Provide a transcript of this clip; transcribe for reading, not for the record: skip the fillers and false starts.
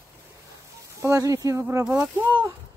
Положили фиброволокно.